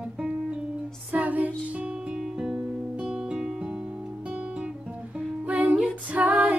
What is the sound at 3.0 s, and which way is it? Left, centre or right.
Guitar, centre.